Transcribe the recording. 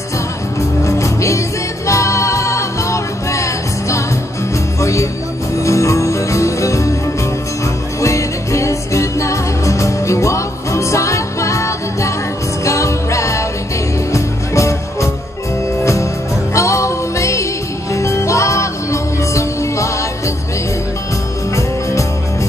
Time. Is it love or a pastime for you? With a kiss goodnight, you walk from sight while the doubts come crowding in. Oh me, what a lonesome life it's been.